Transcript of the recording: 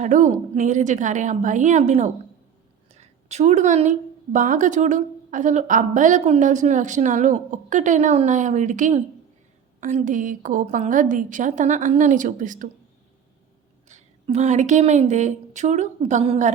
నీరజ గారి అబ్బాయి అభినవ్. చూడు వాణ్ణి బాగా చూడు, అసలు అబ్బాయిలకు ఉండాల్సిన లక్షణాలు ఒక్కటైనా ఉన్నాయా వీడికి అంది కోపంగా దీక్ష తన అన్నని చూపిస్తూ. వాడికేమైందే చూడు, బంగారం.